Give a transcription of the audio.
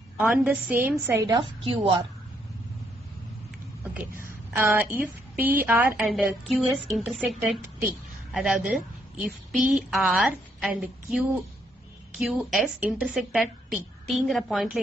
On the same side of QR. Okay. If PR and QS intersect at T, அதாவது if PR and QS intersect at T, Tங்கிற பாயிண்ட்ல.